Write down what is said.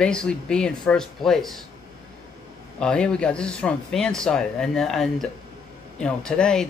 Basically be in first place. Here we go. This is from Fansided, and you know, today.